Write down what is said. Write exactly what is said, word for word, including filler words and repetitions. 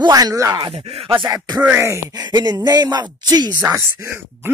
One, Lord, as I pray in the name of Jesus.